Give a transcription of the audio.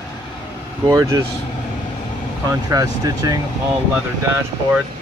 Gorgeous contrast stitching, all leather dashboard.